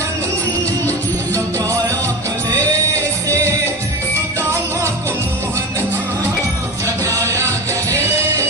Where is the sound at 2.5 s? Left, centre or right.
Right.